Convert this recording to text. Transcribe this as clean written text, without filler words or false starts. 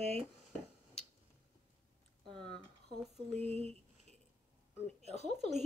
Hopefully.